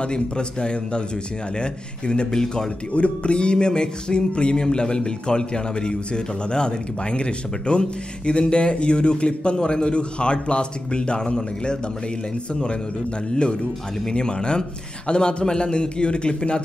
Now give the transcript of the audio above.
ആദ്യം ഇംപ്രസ്ഡ് ആയത് എന്താണെന്ന് ചോദിച്ചു കഴിഞ്ഞാൽ ഇതിന്റെ ബിൽഡ് ക്വാളിറ്റി. ഒരു premium, extreme premium level build ക്വാളിറ്റിയാണ് അവർ യൂസ് ചെയ്തിട്ടുള്ളത്. അതെനിക്ക് ഭയങ്കര ഇഷ്ടപ്പെട്ടു. ഇതിന്റെ ഈ ഒരു ക്ലിപ്പ് എന്ന് പറയുന്ന ഒരു hard plastic build ആണെന്നുണ്ടെങ്കിൽ നമ്മുടെ ഈ ലെൻസ് എന്ന് പറയുന്ന ഒരു നല്ലൊരു അലുമിനിയമാണ്. അതുമാത്രമല്ല നിങ്ങൾക്ക് ഈ ഒരു ക്ലിപ്പിനകത്ത്